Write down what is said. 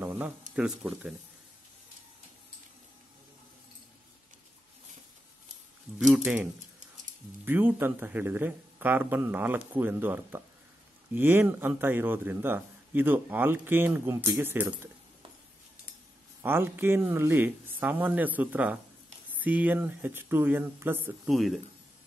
ತಿಳಿಸ್ಕೊಡ್ತೇನೆ. Butane, ಬ್ಯೂಟ್ ಅಂತ ಹೇಳಿದರೆ carbon 4 ಎಂದು ಅರ್ಥ. ಏನ್ ಅಂತ ಇರೋದ್ರಿಂದ ಇದು ಆಲ್ಕೇನ್ ಗುಂಪಿಗೆ ಸೇರುತ್ತೆ. ಆಲ್ಕೇನ್ನಲ್ಲಿ ಸಾಮಾನ್ಯ ಸೂತ್ರ CnH2n + 2 ಇದೆ.